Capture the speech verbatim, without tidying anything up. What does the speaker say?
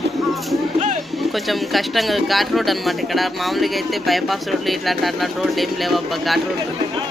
కొంచెం కష్టంగా ఘాట్ రోడ్ అనమాట ఇక్కడ. మామూలుగా అయితే బైపాస్ రోడ్లు ఇట్లాంటి అట్లాంటి రోడ్లు ఏం లేవబ్బా, ఘాట్ రోడ్లు.